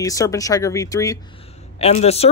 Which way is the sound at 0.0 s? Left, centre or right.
Centre.